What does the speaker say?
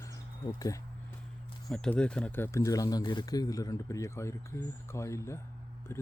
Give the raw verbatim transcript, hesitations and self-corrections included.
Okay, மற்றது கணக்கு பிஞ்சுகள் அங்கங்கே இருக்குது. இதில் ரெண்டு பெரிய காய் இருக்குது. காயில்.